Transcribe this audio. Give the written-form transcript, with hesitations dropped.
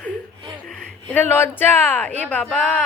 এটা লজ্জা, এ বাবা।